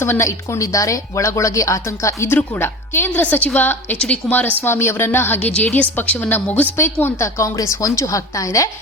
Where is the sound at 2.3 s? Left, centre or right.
Left.